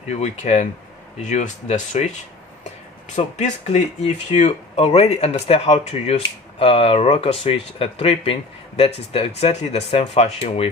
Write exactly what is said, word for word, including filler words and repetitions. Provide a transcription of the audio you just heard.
We can use the switch. So basically, if you already understand how to use a rocket switch a three pin, that is the exactly the same function with.